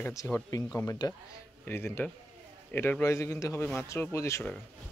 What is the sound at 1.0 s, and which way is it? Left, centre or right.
Speech, left.